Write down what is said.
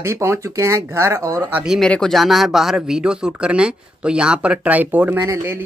अभी पहुंच चुके हैं घर और अभी मेरे को जाना है बाहर वीडियो शूट करने। तो यहाँ पर ट्राइपॉड मैंने ले लिया।